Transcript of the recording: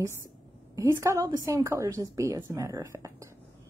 He's got all the same colors as Bee, as a matter of fact.